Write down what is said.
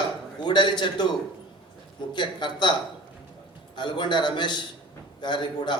కూడలి చెట్టు ముఖ్య కర్త నల్గొండ రమేష్ గారిని కూడా.